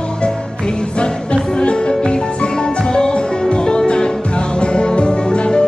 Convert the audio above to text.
其實得失不必清楚，我但求能。